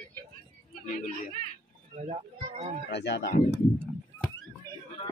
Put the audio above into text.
ᱩᱱᱤ ᱜᱳᱞ ᱞᱮᱭᱟ᱾ ᱨᱟᱡᱟ ᱫᱟ᱾